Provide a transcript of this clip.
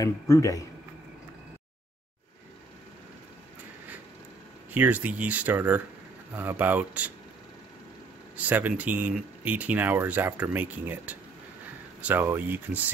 Brewday. Here's the yeast starter about 17, 18 hours after making it. So you can see.